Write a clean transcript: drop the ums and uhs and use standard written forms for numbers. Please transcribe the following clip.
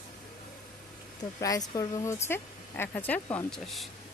তো প্রাইস পড়বে হচ্ছে 1050।